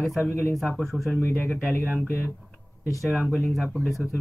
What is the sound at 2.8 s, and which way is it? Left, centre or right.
Speech, left.